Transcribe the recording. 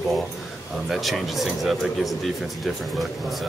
Ball. That changes things up. That gives the defense a different look. And so.